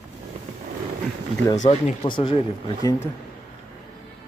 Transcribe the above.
Для задніх пасажирів, прикиньте.